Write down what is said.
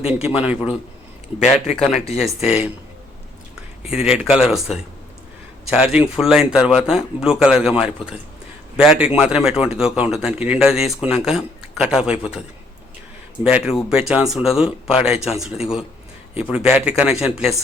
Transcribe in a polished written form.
దీనికి మనం ఇప్పుడు బ్యాటరీ కనెక్ట్ చేస్తే ఇది రెడ్ కలర్ వస్తుంది. ఛార్జింగ్ ఫుల్ అయిన తర్వాత బ్లూ కలర్గా మారిపోతుంది. బ్యాటరీకి మాత్రం ఎటువంటి దోకా ఉండదు. దానికి నిండా తీసుకున్నాక కట్ ఆఫ్ అయిపోతుంది. బ్యాటరీ ఉబ్బే ఛాన్స్ ఉండదు, పాడయ్యే ఛాన్స్ ఉండదు. ఇగో ఇప్పుడు battery connection plus.